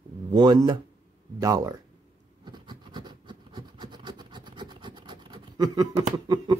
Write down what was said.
$1.